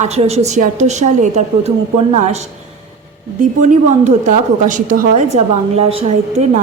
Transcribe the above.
1876 সালে তার প্রথম উপন্যাস দীপনিবন্ধতা প্রকাশিত হয়, যা বাংলার সাহিত্যে।